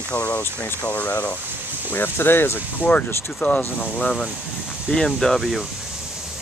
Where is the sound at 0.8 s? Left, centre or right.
Left.